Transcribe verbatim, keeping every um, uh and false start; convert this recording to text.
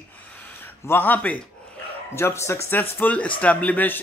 वहां पे जब सक्सेसफुल एस्टैब्लिश।